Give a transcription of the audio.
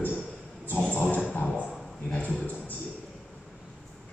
从早讲到晚，你来做个总结。